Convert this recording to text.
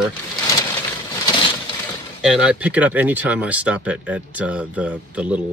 And I pick it up anytime I stop at the little